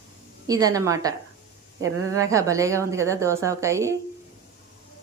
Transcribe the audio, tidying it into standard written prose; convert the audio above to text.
ఇదన్నమాట. ఎర్రగా భలేగా ఉంది కదా దోసకాయ.